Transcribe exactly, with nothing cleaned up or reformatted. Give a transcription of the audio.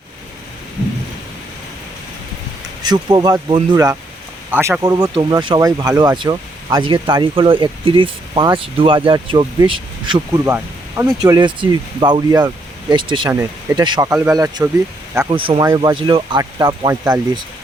সুপ্রভাত বন্ধুরা, আশা করব তোমরা সবাই ভালো আছো। আজকের তারিখ হলো একত্রিশ পাঁচ দু হাজার চব্বিশ শুক্রবার। আমি চলে এসেছি বাউরিয়া স্টেশনে। এটা সকালবেলার ছবি, এখন সময় বাজলো আটটা পঁয়তাল্লিশ।